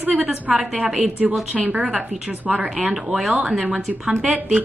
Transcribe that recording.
Basically with this product, they have a dual chamber that features water and oil, and then once you pump it, the